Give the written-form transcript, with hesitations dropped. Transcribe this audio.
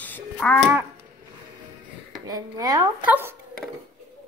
And now, toast.